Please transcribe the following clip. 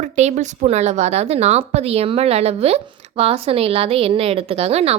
Table spoon அளவு, அதாவது 40 ml அளவு வாசனை இல்லாத எண்ணெய் எடுத்துக்கோங்க. நான்